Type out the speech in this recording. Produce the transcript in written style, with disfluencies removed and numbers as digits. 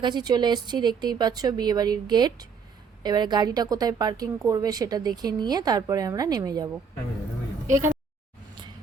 কাছে চলে এসেছি, দেখতেই পাচ্ছ বিয়েবাড়ির গেট। এবারে গাড়িটা কোথায় পার্কিং করবে সেটা দেখে নিয়ে তারপরে আমরা নেমে যাব। এখানে।